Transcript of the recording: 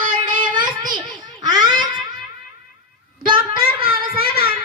बर्डे वस्ती. आज डॉक्टर बाबासाहेब.